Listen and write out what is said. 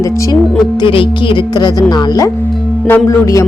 இந்த சின் முத்திரைக்கு இருக்கிறதுனால நம்மளுடைய